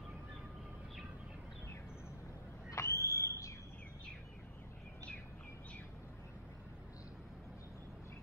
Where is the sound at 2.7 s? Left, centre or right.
Left.